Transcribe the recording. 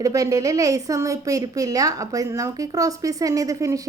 ഇതിപ്പോൾ എന്റെ കയ്യിൽ ലേസൊന്നും ഇപ്പോൾ ഇരിപ്പില്ല. അപ്പോൾ നമുക്ക് ഈ ക്രോസ് പീസ് തന്നെ ഇത് ഫിനിഷ്.